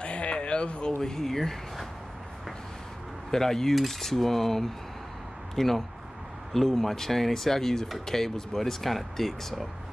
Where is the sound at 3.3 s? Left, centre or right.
Centre.